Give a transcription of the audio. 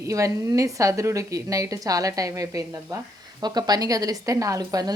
ఇవన్నీ సదురుడికి నైట్ చాలా టైం అయిపోయిందబ్బా. ఒక పని కదిలిస్తే 4 పనులు.